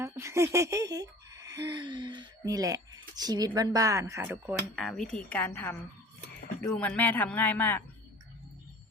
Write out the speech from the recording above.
บ นี่แหละ ชีวิตบ้านๆค่ะทุกคนวิธีการทำ ดูมันแม่ทำง่ายมาก